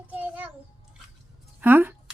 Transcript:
Ha?